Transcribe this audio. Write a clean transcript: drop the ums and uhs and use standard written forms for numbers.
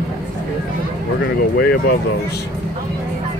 We're going to go way above those.